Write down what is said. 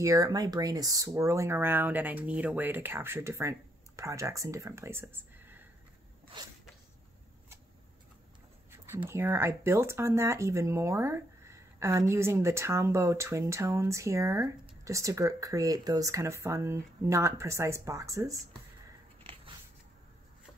Here, my brain is swirling around and I need a way to capture different projects in different places. And here I built on that even more. I'm using the Tombow Twin Tones here just to create those kind of fun, not precise boxes.